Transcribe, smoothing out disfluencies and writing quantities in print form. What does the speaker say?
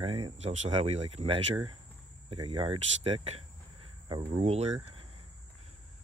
Right? It's also how we like measure, like a yardstick, a ruler.